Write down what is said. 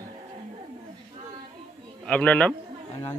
আপনার নাম? আমার নাম।